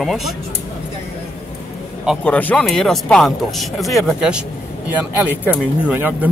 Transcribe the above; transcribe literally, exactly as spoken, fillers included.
Akkor a zsanér az pántos. Ez érdekes, ilyen elég kemény műanyag, de